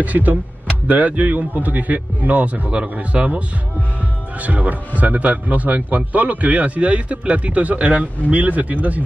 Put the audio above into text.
Éxito. De verdad, yo llegué a un punto que dije, no vamos a encontrar lo que necesitábamos. Pero se logró. O sea, neta, no saben cuánto. Todo lo que veían así de ahí, este platito, eso, eran miles de tiendas.